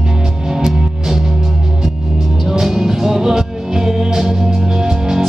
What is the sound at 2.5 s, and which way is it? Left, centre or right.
Music, centre.